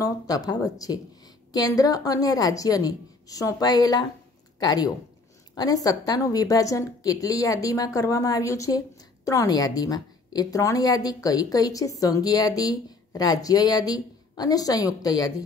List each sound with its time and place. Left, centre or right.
0.0 s a woman's voice: centre